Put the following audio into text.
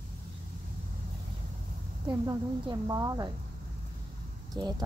Tej nplooj twb nce npob lawm, ces.